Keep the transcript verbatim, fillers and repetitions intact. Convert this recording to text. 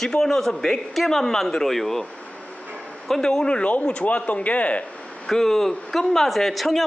집어넣어서 몇 개만 만들어요. 근데 오늘 너무 좋았던 게 그 끝맛에 청양.